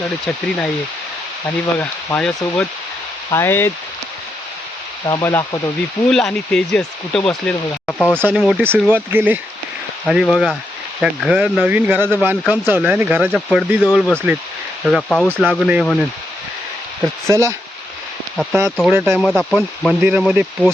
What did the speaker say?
छत्री नाही आहे. आणि बघा, माझ्यासोबत आहेत, थांबा दाखवतो, विपुल आणि तेजस कुठं बसलेत बघा. पावसाने मोठी सुरुवात केली आणि बघा, त्या नवीन घराचं बांधकाम चालू आहे आणि घराच्या पडदीजवळ बसलेत बघा, पाऊस लागू नये म्हणून. तर चला, आता थोड्या टायमात आपण मंदिरामध्ये.